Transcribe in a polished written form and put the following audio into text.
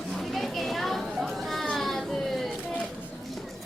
찍을게요. 하나, 둘, 셋.